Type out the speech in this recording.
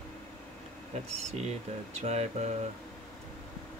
Let's see the driver.